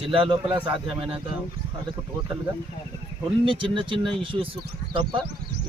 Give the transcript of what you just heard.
జిల్లా లోపల సాధ్యమైనంత వరకు టోటల్గా కొన్ని చిన్న చిన్న ఇష్యూస్ తప్ప.